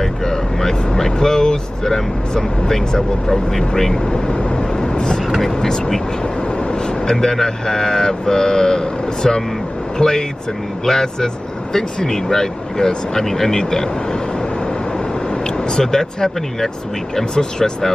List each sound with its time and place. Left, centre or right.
0.0 s speech: centre
4.1 s speech: left
15.4 s speech: left